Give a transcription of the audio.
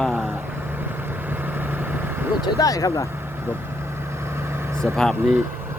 โอ้ใช้ได้ครับนะรถ สภาพนี้